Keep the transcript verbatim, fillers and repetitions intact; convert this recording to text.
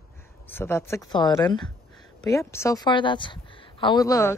So that's exciting. But yep, so far that's how it looks.